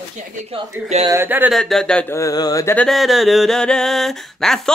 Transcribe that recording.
Can't get copyrighted. Da da da da da da da da da da da da. That's